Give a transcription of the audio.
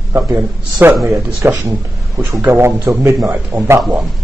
That'll be certainly a discussion which will go on until midnight on that one.